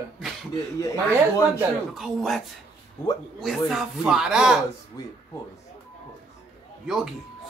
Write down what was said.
Yeah, My hair's not better. Look how wet. What? Where's that father? Pause, wait, pause. Yogi.